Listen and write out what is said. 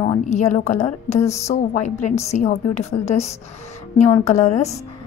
Yellow color. This is so vibrant. See how beautiful this neon color is.